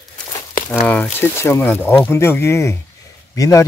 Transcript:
아, 채취 한번 한다. 근데 여기 미나리.